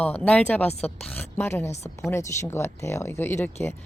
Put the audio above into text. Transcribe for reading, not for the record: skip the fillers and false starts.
날 잡아서 탁 마련해서 보내주신 것 같아요. 이거 이렇게.